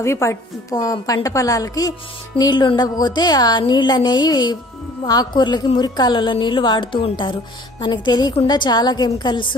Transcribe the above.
అవి పంట పొలాలకి నీళ్లు ఉండకపోతే ఆ నీళ్ళు అనేవి ఆకుకూరలకి మురికి కాలువలో నీళ్లు వాడుతూ ఉంటారు. మనకు తెలియకుండా చాలా కెమికల్స్.